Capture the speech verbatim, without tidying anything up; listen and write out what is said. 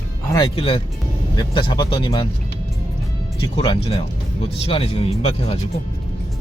하나 있길래 냅다 잡았더니만 디코를 안 주네요. 이것도 시간이 지금 임박해가지고.